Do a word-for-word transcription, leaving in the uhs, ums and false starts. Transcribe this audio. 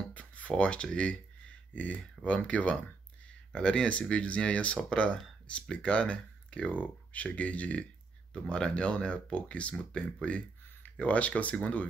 Forte aí e vamos que vamos. Galerinha, esse videozinho aí é só pra explicar, né, que eu cheguei de, do Maranhão, né, há pouquíssimo tempo aí. Eu acho que é o segundo